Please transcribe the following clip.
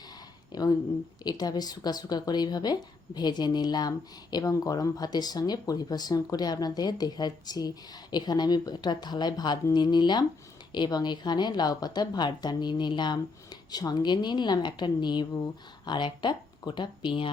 এবং এটা বেশ শুকা শুকা করে এইভাবে ভেজে নিলাম এবং গরম ভাতের সঙ্গে পরিবেশন করে আপনাদের দেখাচ্ছি। এখানে আমি একটা থালায় ভাত নিয়ে নিলাম এবং এখানে লাউ পাতা ভর্তা নিয়ে নিলাম, সঙ্গে নিয়ে নিলাম একটা লেবু আর একটা গোটা পেঁয়াজ।